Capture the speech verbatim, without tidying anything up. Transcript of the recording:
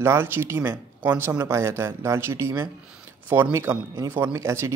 लाल चींटी में कौन सा अम्ल पाया जाता है? लाल चींटी में फॉर्मिक अम्ल यानी फॉर्मिक एसिड।